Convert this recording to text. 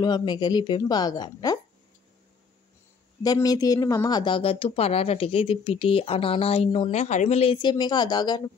පුළුවන් මේක ලිපෙන් බාගන්න. දැන් මේ තියෙන්නේ මම හදාගත්තු පරාටා ටික. ඉතින් පිටි අනානා ඉන්න ඕනේ නෑ. හරිම ලේසියෙන් මේක හදාගන්න.